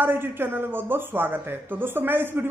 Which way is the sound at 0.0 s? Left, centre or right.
Right.